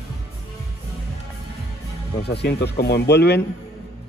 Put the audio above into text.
Los asientos como envuelven.